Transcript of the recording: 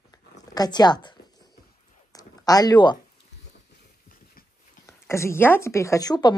Котят. Алло. Скажи, я теперь хочу помогать.